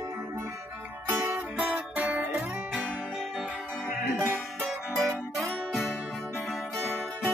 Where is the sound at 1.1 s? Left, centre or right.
Right.